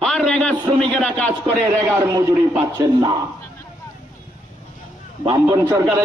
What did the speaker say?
আর রেগার শ্রমিকেরা কাজ করে রেগার মজুরি পাচ্ছেন না। বামপন্থ সরকারের।